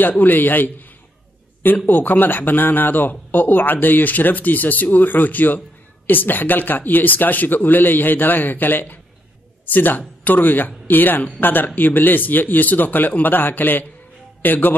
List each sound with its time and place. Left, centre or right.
0.2 s speech: left
1.9 s speech: left